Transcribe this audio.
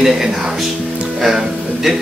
In huis. Dit